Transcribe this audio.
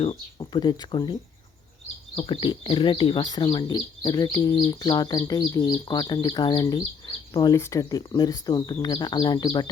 ఉప్పు తెచ్చుకోండి. ఒకటి ఎర్రటి వస్త్రం అండి. ఎర్రటి క్లాత్ అంటే ఇది కాటన్ది కాదండి, పాలిస్టర్ది, మెరుస్తూ ఉంటుంది కదా అలాంటి బట్ట.